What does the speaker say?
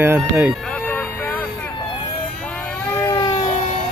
Man. Hey.